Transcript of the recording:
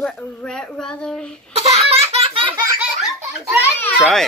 Rather. Try it.